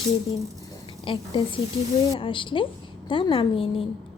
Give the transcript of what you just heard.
দিন। একটা সিটি হয়ে আসলে তা নামিয়ে নিন।